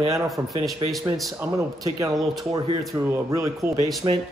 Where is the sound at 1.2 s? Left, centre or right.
Centre.